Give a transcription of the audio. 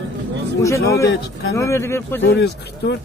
O'sha nomerni berib qo'ysangiz. 444.